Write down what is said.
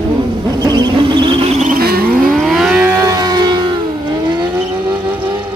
(no speech)